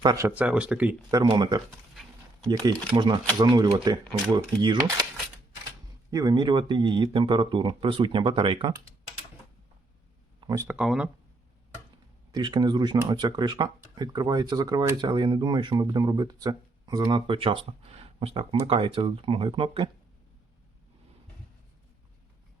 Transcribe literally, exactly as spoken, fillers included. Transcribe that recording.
Перше, це ось такий термометр, який можна занурювати в їжу і вимірювати її температуру. Присутня батарейка. Ось така вона. Трішки незручно оця кришка відкривається, закривається, але я не думаю, що ми будемо робити це занадто часто. Ось так вмикається за допомогою кнопки.